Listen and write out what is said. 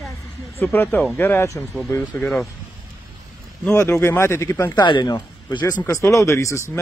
Supratau. Gerai, ačiū Jums labai, viso geriausio. Nu va, draugai, matėt iki penktadienio. Pažiūrėsim, kas toliau darysis.